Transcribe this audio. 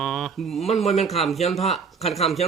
มันบ่แม่นข้ามเศียรพระ คันข้ามเศียร